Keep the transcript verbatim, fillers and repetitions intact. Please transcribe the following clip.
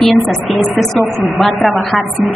Piensas que este software va a trabajar sin